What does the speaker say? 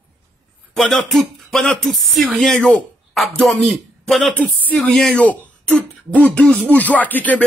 Pandan tout Siryen yo ap dòmi, pandan tout Siryen yo, tout boudous boujwa ki kenbe.